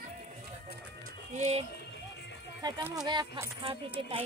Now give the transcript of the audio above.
ये खत्म हो गया खा पी के टाइम।